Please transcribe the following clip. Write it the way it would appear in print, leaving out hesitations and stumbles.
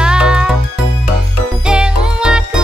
電話。